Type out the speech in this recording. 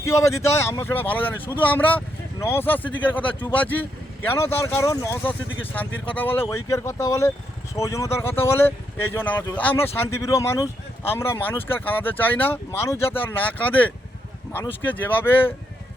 কীভাবে দিতে হয় আমরা সেটা ভালো জানি। শুধু আমরা নওশাদ সিদ্দিকের কথা চুপ আছি কেন? তার কারণ নওশাদ সিদ্দিকী শান্তির কথা বলে, ঐক্যের কথা বলে, সৌজন্যতার কথা বলে, এই জন্য আমরা চুপ। আমরা শান্তিপ্রিয় মানুষ, আমরা মানুষকে আর কাঁদাতে চাই না, মানুষ যাতে আর না কাঁদে, মানুষকে যেভাবে